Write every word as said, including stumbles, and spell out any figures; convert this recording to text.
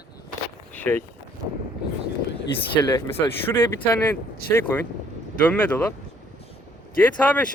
Şey, iskele. Mesela şuraya bir tane şey koyun. Dönme dolap. G T A beş.